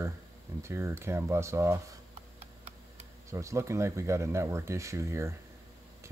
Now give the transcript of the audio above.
Interior CAN bus off. So it's looking like we got a network issue here.